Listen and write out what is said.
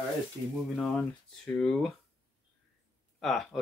All right, let's see. Moving on to